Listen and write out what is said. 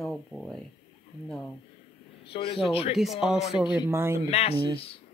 No, boy, no. So there's a trick So this going on to also keep the reminded me masses.